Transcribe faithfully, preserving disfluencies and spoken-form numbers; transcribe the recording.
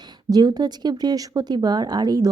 যেহেতু আজকে বৃহস্পতিবার আর এই।